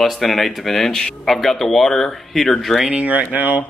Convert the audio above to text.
Less than an eighth of an inch. I've got the water heater draining right now.